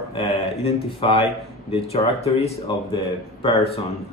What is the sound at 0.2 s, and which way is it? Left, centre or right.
Speech, centre.